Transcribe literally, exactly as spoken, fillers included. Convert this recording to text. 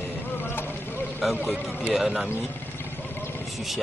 Un coéquipier, un ami. Je suis fier.